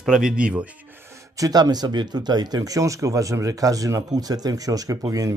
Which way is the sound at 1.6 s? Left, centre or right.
Right.